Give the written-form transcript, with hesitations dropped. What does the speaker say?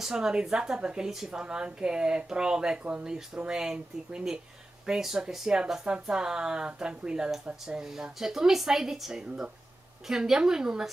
Sonorizzata perché lì ci fanno anche prove con gli strumenti, quindi penso che sia abbastanza tranquilla la faccenda. Cioè, tu mi stai dicendo che andiamo in una